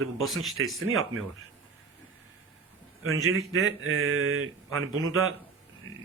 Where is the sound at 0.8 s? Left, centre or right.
Right.